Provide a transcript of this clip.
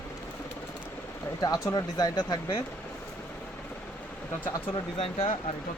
এটা আঁচলের ডিজাইনটা থাকবে, এটা হচ্ছে আঁচলের ডিজাইনটা, আর এটা।